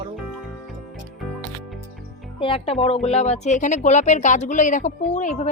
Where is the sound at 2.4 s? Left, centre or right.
Left.